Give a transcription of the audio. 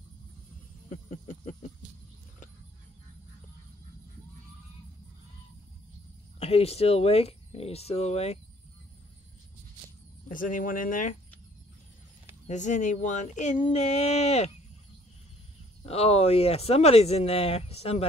Are you still awake? Are you still awake? Is anyone in there? Is anyone in there? Oh yeah, somebody's in there. Somebody.